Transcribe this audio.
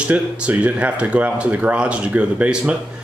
It so you didn't have to go out into the garage to go to the basement.